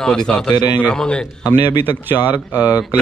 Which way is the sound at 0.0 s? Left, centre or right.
Centre.